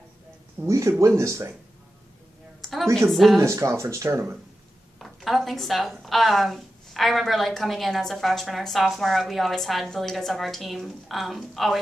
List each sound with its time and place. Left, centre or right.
0.7 s speech: right
2.6 s a sound: centre
3.1 s a woman's voice: centre
3.3 s speech: right
4.9 s a woman's voice: centre